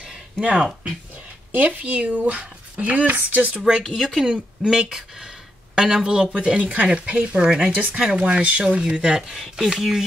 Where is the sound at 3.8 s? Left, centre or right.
Centre.